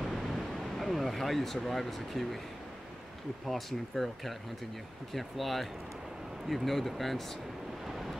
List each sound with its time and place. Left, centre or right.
0.0 s a sound: centre
3.4 s speech: centre
7.8 s wind noise: centre